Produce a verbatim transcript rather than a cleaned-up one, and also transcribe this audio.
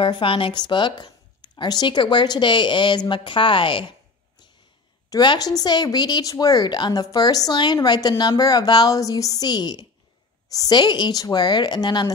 Our phonics book. Our secret word today is Makai. Directions say read each word. On the first line, write the number of vowels you see. Say each word, and then on the